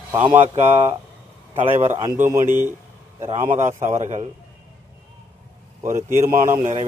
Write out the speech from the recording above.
பாமக தலைவர் அன்புமணி ராமதாஸ் அவர்கள் ஒரு தீர்மானம்.